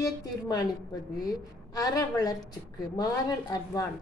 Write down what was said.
தீர்மானிப்பது அற வளர்ச்சிக்கு, மாரல் அட்வான்ஸ்.